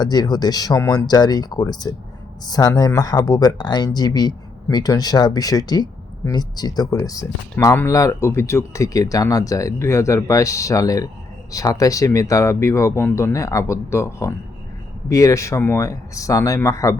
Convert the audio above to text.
হাজির হতে সমন জারি করেছেন। সানাই মাহবুবের আইনজীবী মিঠুন সাহা বিষয়টি নিশ্চিত করেছেন। মামলার অভিযোগ থেকে জানা যায়, ২০২২ সালের ২৭শে মে তারা বিবাহবন্ধনে আবদ্ধ হন। বিয়ের সময় সানাই মাহবুব।